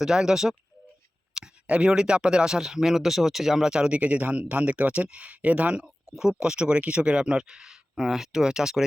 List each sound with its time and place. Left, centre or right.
0.0 s speech: centre; by 5.8 s right
5.8 s speech: centre